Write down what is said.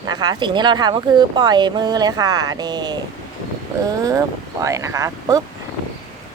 นะคะ สิ่งที่เราทำก็คือปล่อยมือเลยค่ะนี่ ปึ๊บปล่อยนะคะปึ๊บ